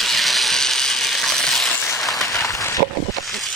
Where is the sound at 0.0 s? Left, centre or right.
Centre.